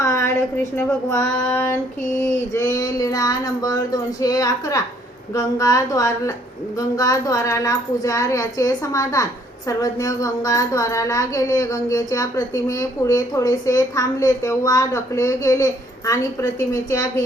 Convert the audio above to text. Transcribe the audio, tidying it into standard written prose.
बाळकृष्ण भगवान की जय. लीळा नंबर 211. गंगाद्वाराला पुजाऱ्याचे समाधान. सर्वज्ञ गंगाद्वाराला गेले. गंगेच्या प्रतिमेपुढे थोडेसे थांबले, तेव्हा डकले गेले आणि प्रतिमेच्या.